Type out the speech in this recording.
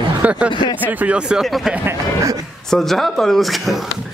Speak for yourself. So John thought it was cool.